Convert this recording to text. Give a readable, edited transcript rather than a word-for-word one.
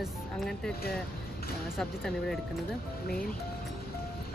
അങ്ങനത്തെയൊക്കെ സബ്ജക്ട്സാണ് ഇവിടെ എടുക്കുന്നത് മെയിൻ.